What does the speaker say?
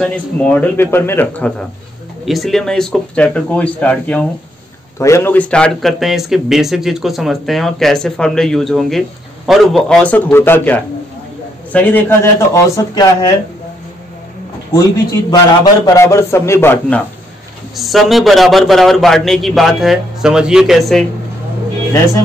मैंने इस model paper में रखा था, इसलिए मैं इसको चैप्टर को स्टार्ट किया हूँ। तो आइए हम लोग स्टार्ट करते हैं, इसके बेसिक चीज को समझते हैं और कैसे फार्मूले यूज होंगे और औसत होता क्या है। सही देखा जाए तो औसत क्या है, कोई भी चीज बराबर बराबर सब में बांटना, सब में बराबर बराबर बांटने की बात है। समझिए कैसे, जैसे।